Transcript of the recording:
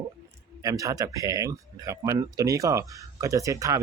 แอมป์ชาร์จจากแผงนะครับ มันตัวนี้ก็จะเซตค่า